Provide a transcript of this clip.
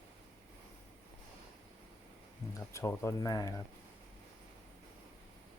ครับโชว์ต้นแม่ครับ